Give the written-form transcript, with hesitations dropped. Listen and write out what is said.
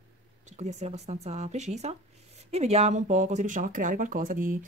Cerco di essere abbastanza precisa e vediamo un po' se riusciamo a creare qualcosa di